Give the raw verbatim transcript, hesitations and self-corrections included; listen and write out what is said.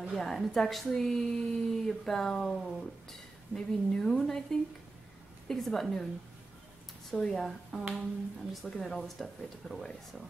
Yeah, and it's actually about maybe noon, I think. I think it's about noon. So yeah, um, I'm just looking at all the stuff we have to put away, so.